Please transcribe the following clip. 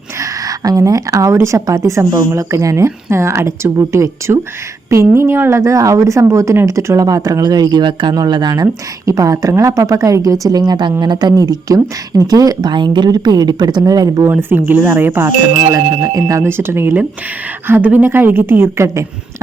അങ്ങനെ ആ ഒരു ചപ്പാത്തി സംഭവങ്ങളൊക്കെ ഞാൻ അടച്ചുപൂട്ടി വെച്ചു. പിന്നെ ഇനിയുള്ളത് ആ ഒരു സംഭവത്തിനെടുത്തിട്ടുള്ള പാത്രങ്ങൾ കഴുകി വെക്കാന്നുള്ളതാണ്. ഈ പാത്രങ്ങൾ അപ്പപ്പം കഴുകി വെച്ചില്ലെങ്കിൽ അതങ്ങനെ തന്നെ ഇരിക്കും. എനിക്ക് ഭയങ്കര ഒരു പേടിപ്പെടുത്തുന്ന ഒരു അനുഭവമാണ് സിങ്കിൽ നിറയെ പാത്രങ്ങളുള്ളതെന്ന്. എന്താണെന്ന് വെച്ചിട്ടുണ്ടെങ്കിൽ അത് പിന്നെ കഴുകി തീർക്കട്ടെ.